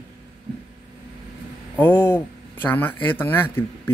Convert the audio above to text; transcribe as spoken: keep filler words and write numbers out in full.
O sama E tengah di.